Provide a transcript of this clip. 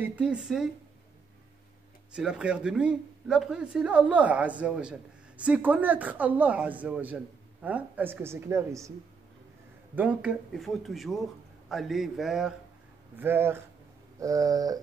C'est la prière de nuit. La prière, c'est Allah عز وجل. C'est connaître Allah عز وجل. Hein? Est-ce que c'est clair ici? Donc, il faut toujours aller vers.